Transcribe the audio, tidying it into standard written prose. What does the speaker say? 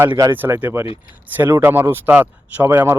গাড়ি চালাইতে পারি। স্যালুট আমার উস্তাদ, সবাই আমার।